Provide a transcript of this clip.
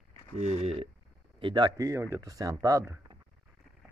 E daqui onde eu estou sentado,